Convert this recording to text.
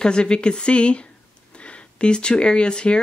Because if you could see, these two areas here